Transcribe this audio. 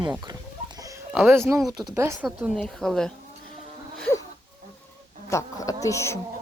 Мокро. Але знову тут безлад у них, але. Так, а ти що?